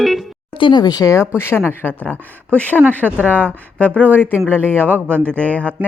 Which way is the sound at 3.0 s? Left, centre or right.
Right.